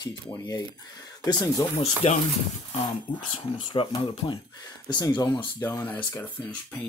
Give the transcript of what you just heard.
T-28. This thing's almost done. Oops, almost dropped my other plane. This thing's almost done. I just got to finish painting.